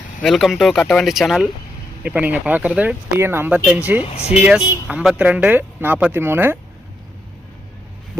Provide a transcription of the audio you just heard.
Welcome to Kattavandi channel. இப்போ நீங்கள் பார்க்குறது TN 55 CS 5243.